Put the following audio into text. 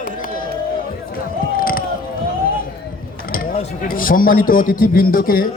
সম্মানিত অতিথিবৃন্দকে।